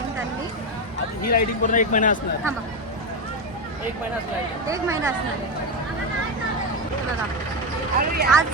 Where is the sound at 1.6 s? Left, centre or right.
Left.